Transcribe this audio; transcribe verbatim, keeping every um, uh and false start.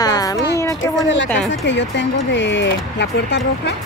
Mira qué bonita. Esta es de la casa que yo tengo de la Puerta Roja.